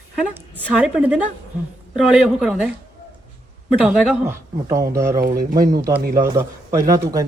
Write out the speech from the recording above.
ہے نا، سارے پنڈ دے نا رولے اوہ کراؤندا ہے، مٹاؤندا ہیگا اوہ۔ مٹاؤندا رولے، مینوں تاں نہیں لگدا۔ پہلاں توں کہندی۔